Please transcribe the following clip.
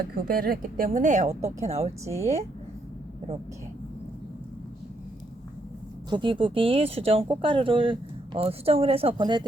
교배를 했기 때문에 어떻게 나올지 이렇게 부비부비 수정 꽃가루를 수정을 해서.